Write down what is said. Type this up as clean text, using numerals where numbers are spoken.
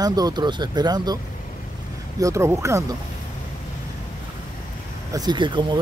Otros esperando y otros buscando. Así que, como